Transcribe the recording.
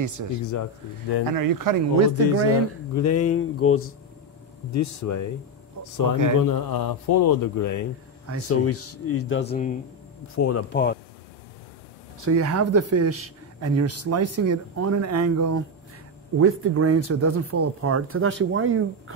Pieces. Exactly. Then And are you cutting with the grain? Grain goes this way, so I'm gonna follow the grain, so it doesn't fall apart. So you have the fish, and you're slicing it on an angle with the grain so it doesn't fall apart. Tadashi, why are you